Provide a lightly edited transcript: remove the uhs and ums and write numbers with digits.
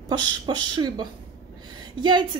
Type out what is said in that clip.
Пошиба. Яйца.